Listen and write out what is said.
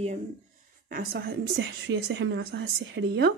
من عصاها، سحر، شوية سحر من عصاها السحرية.